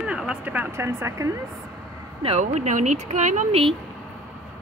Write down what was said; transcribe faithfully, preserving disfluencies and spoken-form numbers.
That'll last about ten seconds. No, no need to climb on me.